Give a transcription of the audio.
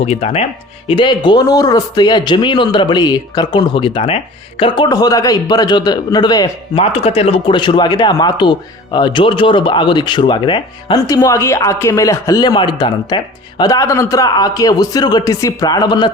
ಹೋಗಿದ್ದಾನೆ. ಇದೇ ಗೋನೂರು ರಸ್ತೆಯ ಜಮೀನೊಂದರ ಬಳಿ ಕರ್ಕೊಂಡು ಹೋಗಿದ್ದಾನೆ. ಕರ್ಕೊಂಡು ಹೋದಾಗ ಇಬ್ಬರ ಜೊತೆ ನಡುವೆ ಮಾತುಕತೆ ಎಲ್ಲವೂ ಕೂಡ ಶುರುವಾಗಿದೆ. ಆ ಮಾತು ಜೋರ್ ಜೋರು ಆಗೋದಿಕ್ಕೆ ಶುರುವಾಗಿದೆ. ಅಂತಿಮವಾಗಿ ಆಕೆಯ ಮೇಲೆ ಹಲ್ಲೆ ಮಾಡಿದ್ದಾನಂತೆ. ಅದಾದ ನಂತರ ಆಕೆಯ ಉಸಿರುಗಟ್ಟಿಸಿ ಪ್ರಾಣವನ್ನ